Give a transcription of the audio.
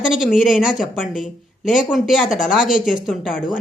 అతనికి మీరైనా చెప్పండి, లేకుంటే అతడు అలాగే చేస్తుంటాడు.